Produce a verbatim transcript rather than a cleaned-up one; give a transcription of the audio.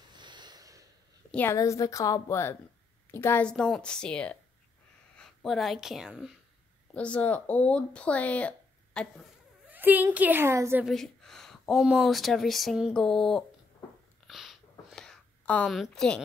Yeah, there's the cobweb. You guys don't see it, but I can. There's an old plate. I think it has every, almost every single um thing.